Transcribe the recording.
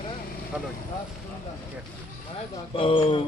Hello.